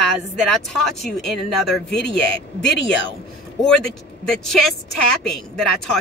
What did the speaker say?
That I taught you in another video, or the chest tapping that I taught.